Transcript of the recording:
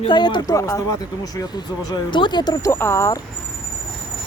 Це є Я не маю права тротуар. ставати, тому що я тут заважаю. Тут є тротуар.